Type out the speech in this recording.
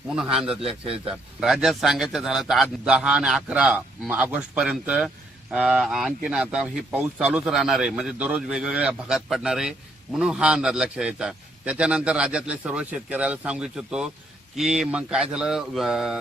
म्हणून हा अंदाज लक्षात घ्यायचा. राज्यात सांगायचं झालं तर आज 10 आणि 11 ऑगस्ट पर्यंत आणखीन आता ही पाऊस चालूच राहणार आहे, म्हणजे दररोज वेगवेगळ्या भागात पडणार आहे, म्हणून हा अंदाज लक्षात घ्यायचा. त्याच्यानंतर राज्यातले सर्व शेतकऱ्याला सांगू इच्छितो की मग काय झालं.